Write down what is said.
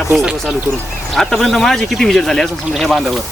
आपण सर्व चालू करून आतापर्यंत माझे किती विजय झाले असं समजा ह्या बांधावर?